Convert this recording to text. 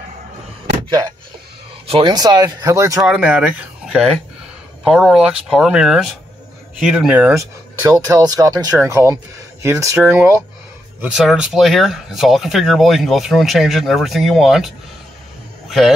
Okay, so inside, headlights are automatic, okay? Power door locks, power mirrors, heated mirrors, tilt telescoping steering column, heated steering wheel. The center display here, it's all configurable. You can go through and change it and everything you want. Okay.